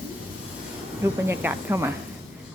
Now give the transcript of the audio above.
ดูบรรยากาศเข้ามา